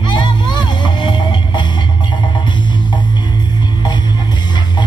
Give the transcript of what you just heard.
Ayo Bu.